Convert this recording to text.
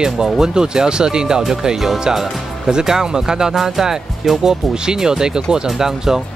我温度只要设定到就可以油炸了。可是刚刚我们看到它在油锅补新油的一个过程当中，